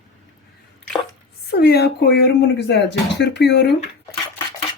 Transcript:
Sıvı yağ koyuyorum. Bunu güzelce çırpıyorum.